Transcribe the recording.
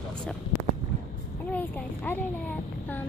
So, anyways guys, other than that,